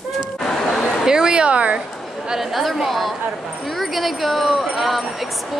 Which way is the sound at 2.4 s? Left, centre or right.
Centre.